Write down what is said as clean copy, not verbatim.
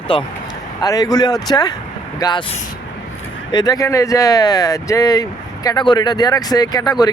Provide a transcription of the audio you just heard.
তো আর এইগুলি হচ্ছে গাছ। এই দেখেন, এই যে ক্যাটাগরিটা দিয়ে রাখছে, এই ক্যাটাগরি।